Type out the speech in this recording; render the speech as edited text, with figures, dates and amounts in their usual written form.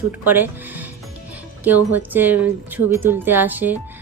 Shoot করে, কেউ হচ্ছে ছবি তুলতে আসে।